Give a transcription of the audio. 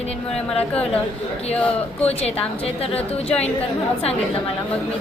युनियनमुळे मला कळलं की कोच आहेत आमचे, तर तू जॉईन कर म्हणून सांगितलं मला. मग मी.